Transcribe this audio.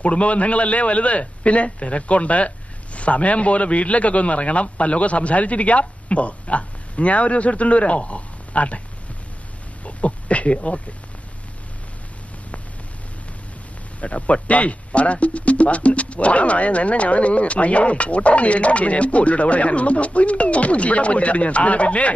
കുടുംബ ബന്ധങ്ങളല്ലേ വലുത്. പിന്നെ തിരക്കുണ്ട്, സമയം പോലെ വീട്ടിലേക്കൊക്കെ ഒന്ന് ഇറങ്ങണം. വല്ലൊക്കെ സംസാരിച്ചിരിക്കാം. ഓ. ഞാൻ ഒരു ദിവസം എടുത്തോണ്ട് വരാം. ഓ ആട്ടെ. ഓക്കെ. എടാ പട്ടി. വാടാ, വാ. വാ നായ, നിന്നെ ഞാൻ അയ്യോ, പോട്ടെ നീ. കൊല്ലുടാ ഇവിടെ ഞാൻ. ഒന്നും ചെയ്യാൻ പറ്റില്ല. ആ, പിന്നെ.